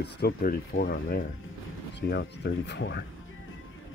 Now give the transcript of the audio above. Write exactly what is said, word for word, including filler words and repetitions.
It's still thirty-four on there. See how it's thirty-four?